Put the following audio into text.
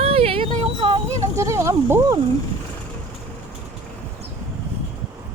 Ay, ayun na yung hangin. Andiyan na yung ambon.